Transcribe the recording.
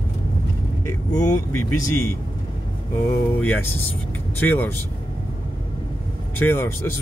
It won't be busy. Oh yes, it's trailers. Trailers. This is